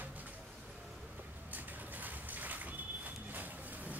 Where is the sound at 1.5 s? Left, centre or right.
Right.